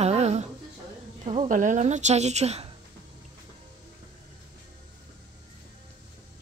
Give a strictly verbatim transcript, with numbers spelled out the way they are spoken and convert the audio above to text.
Ờ, thôi cái là nó chạy chứ chưa.